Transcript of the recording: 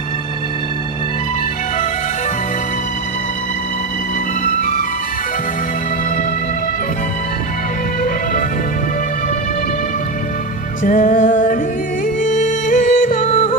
这里。